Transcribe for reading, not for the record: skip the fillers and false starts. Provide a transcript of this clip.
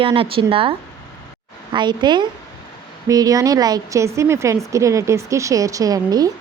నచ్చిందా? అయితే వీడియోని లైక్ చేసి మీ ఫ్రెండ్స్కి, రిలేటివ్స్కి షేర్ చేయండి.